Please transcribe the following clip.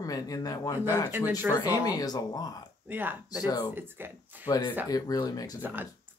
In that one batch, which for Amy is a lot. Yeah, but it's good. But it really makes a difference.